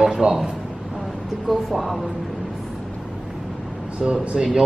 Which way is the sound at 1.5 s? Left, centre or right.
Centre.